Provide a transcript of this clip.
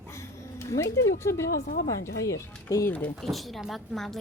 Mıydı yoksa biraz daha bence? Hayır. Değildi. 3 lira bakma abla.